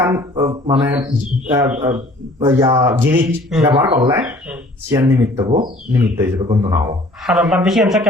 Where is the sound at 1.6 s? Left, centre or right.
Centre.